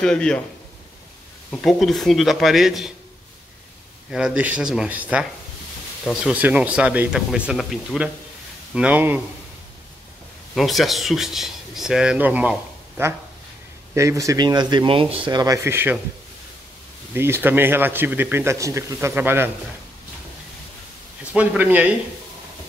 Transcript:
Ali, ó, um pouco do fundo da parede, ela deixa essas manchas, tá? Então, se você não sabe aí, tá começando a pintura, não se assuste, isso é normal, tá? E aí você vem nas demãos, ela vai fechando. E isso também é relativo, depende da tinta que tu tá trabalhando, tá? Responde pra mim aí.